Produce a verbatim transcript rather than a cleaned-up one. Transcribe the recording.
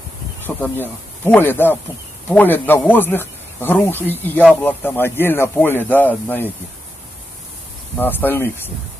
Что там мне, поле, да, поле навозных груш и, и яблок, там отдельно поле, да, на этих, на остальных всех.